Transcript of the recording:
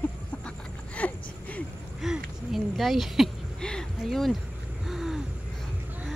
Si Inday. Ayun.